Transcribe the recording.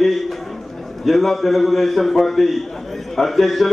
జిల్లా తెలుగుదేశం పార్టీ అధ్యక్షులు.